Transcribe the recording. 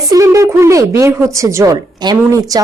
Cylinder খুললেই বের হচ্ছে জল, এমনই।